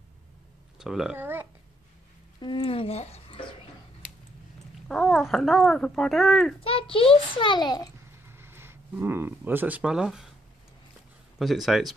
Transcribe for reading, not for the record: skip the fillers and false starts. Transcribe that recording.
Let's have a look. Smell it. That smells really good. Oh, hello everybody. Dad, you smell it? What does it smell of? What does it say it